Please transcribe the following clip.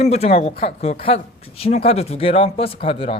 신분증하고 신용카드 2개랑 버스카드랑.